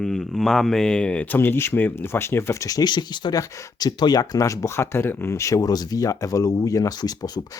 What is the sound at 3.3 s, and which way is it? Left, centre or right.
Speech, left.